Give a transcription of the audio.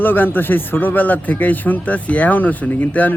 গান তো সেই ছোটবেলা থেকেই শুনতেছি, এখনো শুনি, কিন্তু এখন।